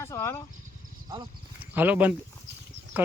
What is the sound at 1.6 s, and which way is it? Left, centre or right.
Speech, centre.